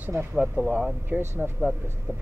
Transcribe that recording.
Enough about the law, I'm curious enough about the